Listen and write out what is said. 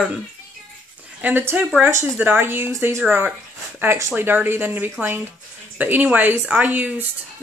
And the two brushes that I use, these are actually dirty, they need to be cleaned. But anyways, I used